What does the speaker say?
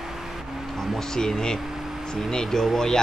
Vamos, Cine. Cine, yo voy a